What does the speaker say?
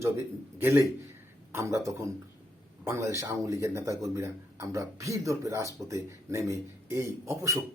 গেলেই আমরা তখন বাংলাদেশ আওয়ামী লীগের নেতাকর্মীরা আমরা বীর দর্পে রাজপথে নেমে এই অপশক্তি।